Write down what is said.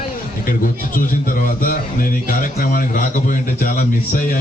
ఇక్కడికి వచ్చి చూసిన తర్వాత నేను ఈ కార్యక్రమానికి రాకపోయింటే చాలా మిస్ అయ్యా.